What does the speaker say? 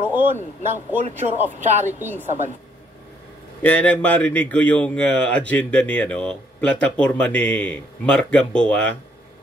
Ng culture of charity sa bansa. Kaya nang marinig ko yung agenda ni plataforma ni Mark Gamboa.